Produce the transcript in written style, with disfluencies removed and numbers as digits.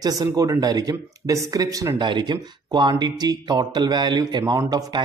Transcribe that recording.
HSN code ഉണ്ടായിരിക്കും, description ഉണ്ടായിരിക്കും, quantity, total value, amount of tax.